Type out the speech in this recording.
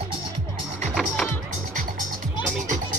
Coming.